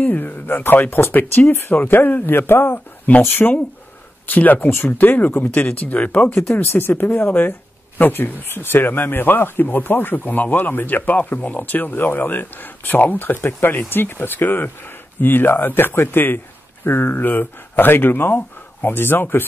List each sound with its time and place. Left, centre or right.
0.0 s speech: left
4.9 s speech: left
6.5 s speech: left